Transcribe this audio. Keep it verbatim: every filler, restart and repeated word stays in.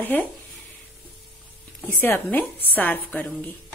है। इसे अब मैं सर्व करूंगी।